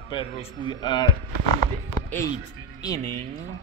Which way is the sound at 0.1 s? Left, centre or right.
Centre.